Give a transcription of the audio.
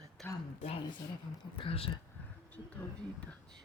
Tam dalej, zaraz wam pokażę, czy to widać.